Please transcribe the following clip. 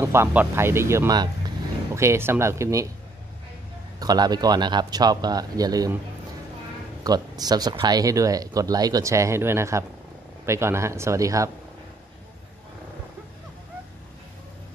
ความปลอดภัยได้เยอะมาก โอเคสำหรับคลิปนี้ ขอลาไปก่อนนะครับ ชอบก็อย่าลืมกด Subscribe ให้ด้วย กดไลค์ กดแชร์ให้ด้วยนะครับ ไปก่อนนะฮะ สวัสดีครับ